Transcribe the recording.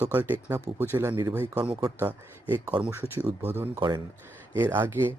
গতকাল টেকনাফ উপজেলা নির্বাহী কর্মকর্তা এ কর্মসূচি উদ্বোধন করেন। এর আগে।